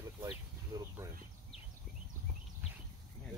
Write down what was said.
Look like little brim. Man,